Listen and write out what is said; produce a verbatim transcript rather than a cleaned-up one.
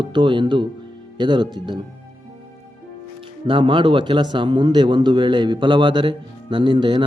ಎಂದು ಹೆದರುತ್ತಿದ್ದನು. ನಾ ಮಾಡುವ ಕೆಲಸ ಮುಂದೆ ಒಂದು ವೇಳೆ ವಿಫಲವಾದರೆ ನನ್ನಿಂದ.